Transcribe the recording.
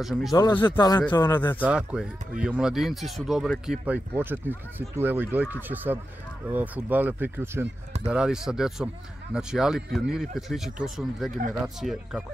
Dolaze talentovana deca. Tako je, i omladinci su dobra ekipa i početnici tu, evo i Dojkić je sad fudbaler priključen da radi sa decom. Znači, ali Pioniri i Petlići, to su dve generacije, kako